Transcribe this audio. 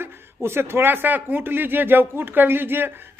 उसे थोड़ा सा कूट लीजिए, जौ कूट कर लीजिए।